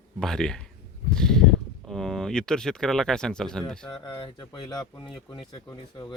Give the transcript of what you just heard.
भारी आहे. इतर शेतकऱ्याला काय सांगचाल संदेश? आता ह्याच्या पहिला आपण 19 19 वगैरे.